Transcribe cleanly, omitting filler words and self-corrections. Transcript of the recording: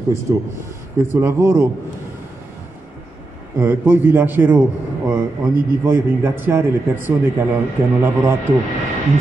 Questo lavoro. Poi vi lascerò ogni di voi ringraziare le persone che hanno lavorato.